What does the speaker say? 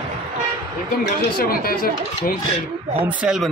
एकदम घर जैसे बनता है sir, home style. Home style.